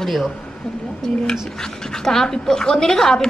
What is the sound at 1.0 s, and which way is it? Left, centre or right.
Speech, centre.